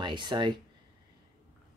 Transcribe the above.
So.